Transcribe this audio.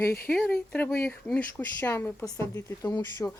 Гейхери, треба їх між кущами посадити, тому що